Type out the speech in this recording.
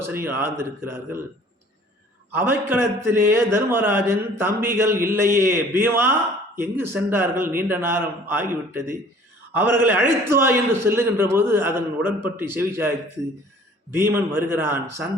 யோசனையில் ஆழ்ந்திருக்கிறார்கள். அவைக்களத்திலே தர்மராஜன் தம்பிகள் இல்லையே, பீமா எங்கு சென்றார்கள், நீண்ட நேரம் ஆகிவிட்டது, அவர்களை அழைத்து வா என்று செல்லுகின்ற போது அதன் உடன்பற்றி செவி சாய்த்து பீமன் வருகிறான்.